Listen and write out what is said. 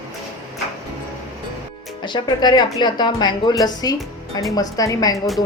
अशा प्रकारे आपले आता मँगो लस्सी आणि मस्तानी मँगो.